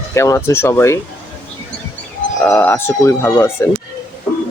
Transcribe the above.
কেমন আছেন সবাই? আশা করি ভালো আছেন।